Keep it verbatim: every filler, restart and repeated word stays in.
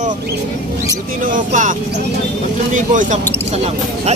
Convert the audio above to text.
Lutino Opa, tatlong libo, isa, isa lang.